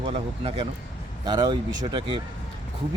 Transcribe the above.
বলা হোক না কেন, তারা ওই বিষয়টাকে খুবই।